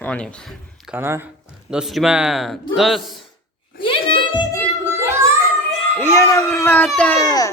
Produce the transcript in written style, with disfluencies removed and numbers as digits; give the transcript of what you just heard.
O'ynaymiz. Qani? Do'st. Do'st. Yana bir marta.